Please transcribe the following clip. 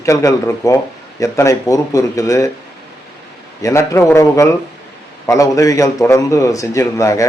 சிக்கல்கள் இருக்கும், எத்தனை பொறுப்பு இருக்குது. எண்ணற்ற உறவுகள் பல உதவிகள் தொடர்ந்து செஞ்சிருந்தாங்க.